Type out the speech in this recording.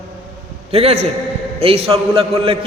ঠিক আছে? এই সবগুলো করলে কি?